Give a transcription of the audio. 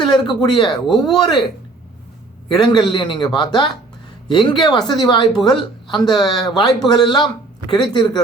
இருக்கக்கூடிய ஒவ்வொரு இடங்கள்லையும் நீங்கள் பார்த்தா எங்கே வசதி வாய்ப்புகள், அந்த வாய்ப்புகள் எல்லாம் கிடைத்திருக்கிற.